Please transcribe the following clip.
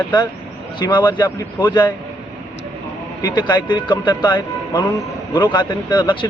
तर सीमावर जी आपली फौज आहे तिथे काहीतरी कमतरता आहेत, म्हणून गृह खात्याने त्याला लक्ष.